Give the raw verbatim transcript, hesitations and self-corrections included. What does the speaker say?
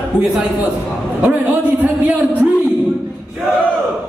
Who is starting first? Alright, audience, help me out. Three, two.